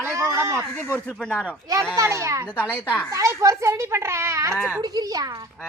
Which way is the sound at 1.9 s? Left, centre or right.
Right.